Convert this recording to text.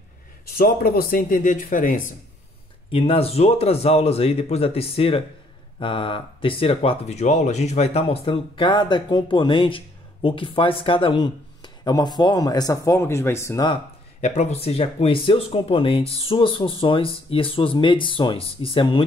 Só para você entender a diferença. E nas outras aulas aí, depois da terceira, quarta videoaula, a gente vai estar mostrando cada componente, o que faz cada um. É uma forma, essa forma que a gente vai ensinar é para você já conhecer os componentes, suas funções e as suas medições. Isso é muito